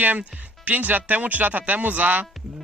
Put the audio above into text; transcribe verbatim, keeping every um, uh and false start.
pięć lat temu, trzy lata temu za